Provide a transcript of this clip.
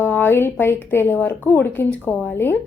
Oil పైకి తేలే వరకు ఉడికించుకోవాలి.